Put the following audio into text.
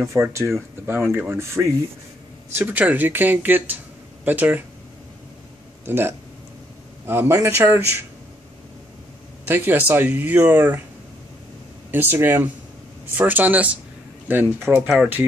Forward to the buy one get one free Supercharger. You can't get better than that. MagnaCharge, thank you. I saw your Instagram first on this, then Pearl Power TV.